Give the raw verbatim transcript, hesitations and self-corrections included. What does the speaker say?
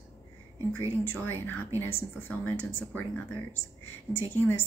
and creating joy and happiness and fulfillment and supporting others and taking this.